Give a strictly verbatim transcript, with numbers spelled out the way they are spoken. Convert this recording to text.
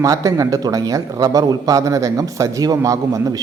മാറ്റം കണ്ടു തുടങ്ങിയാൽ റബ്ബർ ഉൽപ്പാദന രംഗം സജീവമാകുമെന്ന്.